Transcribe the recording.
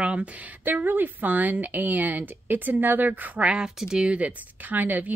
They're really fun, and it's another craft to do that's kind of, you